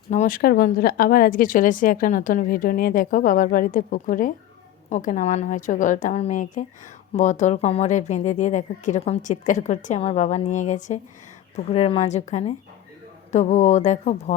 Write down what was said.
নমস্কার বন্ধুরা, আবার আজকে চলে এসেছি একটা নতুন ভিডিও নিয়ে। দেখো বাবার বাড়িতে পুকুরে ওকে নামানো হয়েছে। ওকে আমার মেয়েকে বোতল কোমরে বেঁধে দিয়ে দেখো কীরকম চিৎকার করছে। আমার বাবা নিয়ে গেছে পুকুরের মাঝখানে, তবু ও দেখো।